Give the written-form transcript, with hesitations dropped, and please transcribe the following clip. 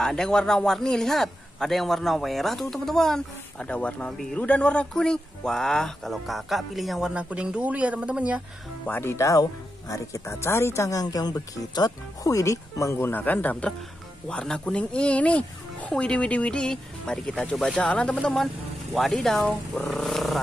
Ada yang warna-warni, lihat. Ada yang warna merah tuh teman-teman. Ada warna biru dan warna kuning. Wah, kalau kakak pilih yang warna kuning dulu ya teman-teman ya. Wadidaw, mari kita cari cangkang yang bekicot. Widih, menggunakan dump truck warna kuning ini. Widih, widih, widih. Mari kita coba jalan teman-teman. Wadidaw.